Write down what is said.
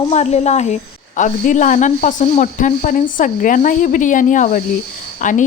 मारलेला आहे. अगदी लहानांपासून मोठ्यांपर्यंत सगळ्यांना ही बिर्याणी आवडली आणि.